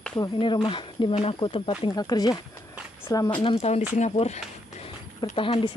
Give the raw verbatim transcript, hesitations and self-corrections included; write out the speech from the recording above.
Tuh, ini rumah di mana aku tempat tinggal kerja selama enam tahun di Singapura. Bertahan di sini.